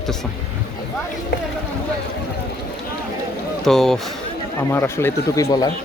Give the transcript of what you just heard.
তো আমার আসলে এতটুকুই বলার।